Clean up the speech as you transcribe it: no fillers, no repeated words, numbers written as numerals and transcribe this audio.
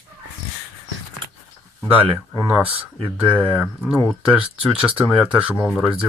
Далі у нас іде, ну, теж цю частину я теж умовно розділив.